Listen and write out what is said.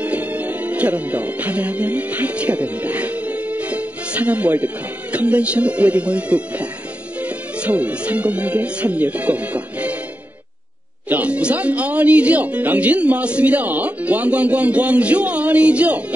결혼도 밤에 하면 파티가 된다. 상암 월드컵 컨벤션 웨딩홀 뷔페. 서울 306-3600. 자, 부산 아니죠. 당진 맞습니다. 광광광 광주 아니죠.